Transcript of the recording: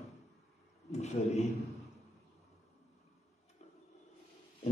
vir U.